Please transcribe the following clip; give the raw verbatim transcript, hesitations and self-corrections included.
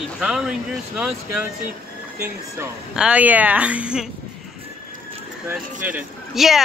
Power Rangers Lost Galaxy theme song. Oh yeah. Let's get it. Yeah.